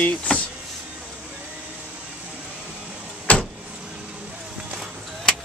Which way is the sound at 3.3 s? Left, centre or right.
Left.